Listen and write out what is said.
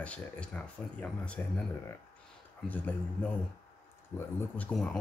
Shit. It's not funny. I'm not saying none of that. I'm just letting you know. Look what's going on.